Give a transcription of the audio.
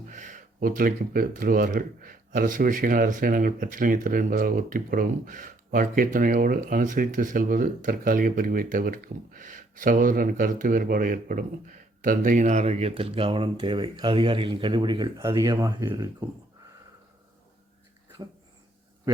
ஒத்துழைப்பு தருவார்கள். அரசு விஷயங்கள் அரசு இனங்கள் பிரச்சனையை தரும் என்பதால் ஒத்திப்படவும். வாழ்க்கை துணையோடு அனுசரித்து செல்வது தற்காலிக பிரிவை தவிர்க்கும். சகோதரன் கருத்து வேறுபாடு ஏற்படும். தந்தையின் ஆரோக்கியத்தில் கவனம் தேவை. அதிகாரிகளின் கடுபிடிகள் அதிகமாக இருக்கும்.